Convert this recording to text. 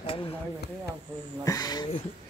चल भाई बेटे, आप मर गए।